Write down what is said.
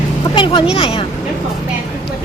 เขาเป็นคนที่ไหนอ่ะ เจ้าของแบรนด์ซุปเปอร์